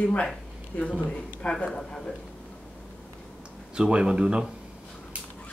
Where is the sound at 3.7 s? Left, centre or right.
Centre.